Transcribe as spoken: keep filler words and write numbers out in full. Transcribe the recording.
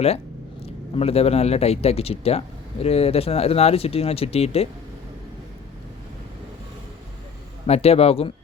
നമ്മൾ ഇതേപോലെ നല്ല ടൈറ്റാക്കി ചുറ്റുക. ഒരു ഏകദേശം ഒരു നാല് ചുറ്റി ഇങ്ങനെ ചുറ്റിയിട്ട് മറ്റേ ഭാഗവും.